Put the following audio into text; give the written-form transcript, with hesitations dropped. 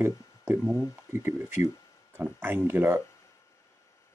bit more, give it a few kind of angular.